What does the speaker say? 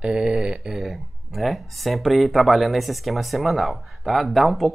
né, sempre trabalhando nesse esquema semanal, tá? Dá um pouco.